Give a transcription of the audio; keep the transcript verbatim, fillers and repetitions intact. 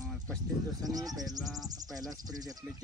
पस्तीस दिवसांनी पहिला पहिला स्प्रे घेतले की.